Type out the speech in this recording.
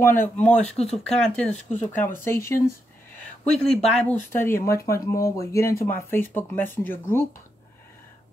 Want more exclusive content, exclusive conversations, weekly Bible study, and much, much more, well, get into my Facebook Messenger group.